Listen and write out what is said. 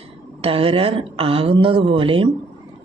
തകരാർ ആകുന്നതുപോലെയും.